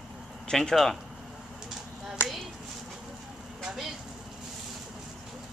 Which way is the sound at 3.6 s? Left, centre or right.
Centre.